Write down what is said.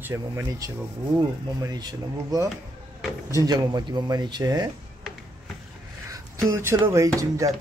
मम्मा नीचे बाबू, मम्मा नीचे ना बाबा, जिंजा मम्मा की मम्मा नीचे है। तो चलो भाई जिम जाते।